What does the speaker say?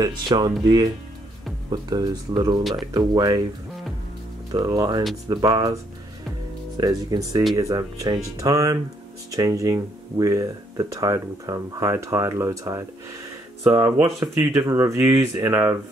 It's shown there with those little, like the wave, the lines, the bars. So as you can see, as I've changed the time, it's changing where the tide will come, high tide, low tide. So I've watched a few different reviews and I've